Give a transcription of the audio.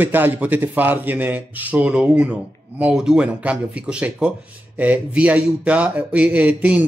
Tagli potete fargliene solo uno, ma o due, non cambia un fico secco, vi aiuta e tende.